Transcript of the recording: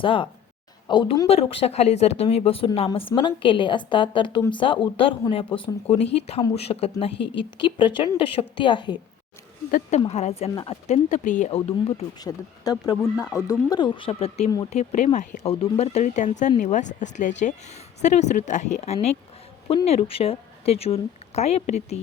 औदुंबर वृक्षाखाली जर तुम्ही बसून नामस्मरण केले असता तर तुमचा उद्धार होण्यापासून कोणीही थांबवू शकत नाही, इतकी प्रचंड शक्ती आहे. दत्त महाराज यांना अत्यंत प्रिय औदुंबर वृक्ष. दत्तप्रभूंना औदुंबर वृक्षाप्रती मोठे प्रेम आहे. औदुंबर तळी त्यांचा निवास असल्याचे सर्वश्रुत आहे. अनेक पुण्यवृक्ष त्यजून काय प्रीती.